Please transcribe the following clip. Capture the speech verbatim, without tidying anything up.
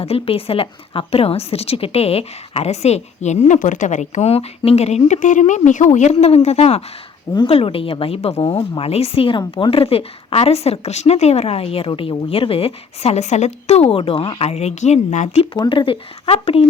பதில் பேசலை. அப்புறம் சிரிச்சுக்கிட்டே, அரசே, என்னை பொறுத்த வரைக்கும் நீங்கள் ரெண்டு பேருமே மிக உயர்ந்தவங்க தான். உங்களுடைய வைபவம் மலை சீரம் போன்றது. அரசர் கிருஷ்ணதேவராயருடைய உயர்வு சலசலத்து ஓடும் அழகிய நதி போன்றது அப்படின்னு.